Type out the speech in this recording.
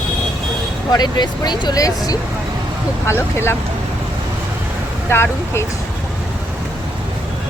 ঘরে ড্রেস পরেই চলে এসেছি। খুব ভালো খেলাম, দারুণ খেয়েছি।